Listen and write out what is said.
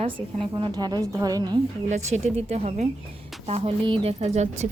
এখানে কোনো ঢ্যাঁড়স ধরেনি, এগুলো ছেটে দিতে হবে, তাহলেই দেখা যাচ্ছে।